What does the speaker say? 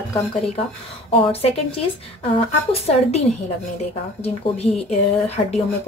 कम करेगा। और सेकंड चीज़, आपको सर्दी नहीं लगने देगा। जिनको भी हड्डियों में।